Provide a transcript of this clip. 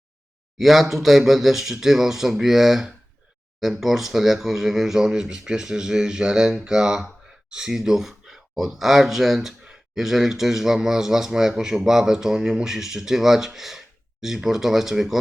Ja tutaj będę szczytywał sobie ten portfel, jako że wiem, że on jest bezpieczny z ziarenka seedów od Argent. Jeżeli ktoś z Was ma jakąś obawę, to on nie musi szczytywać, zimportować sobie.